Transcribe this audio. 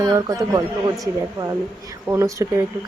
আবার কত গল্প করছি দেখো আমি। অনুশ্রীকেও একটু।